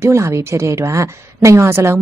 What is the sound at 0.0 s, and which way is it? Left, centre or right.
A woman's voice, right.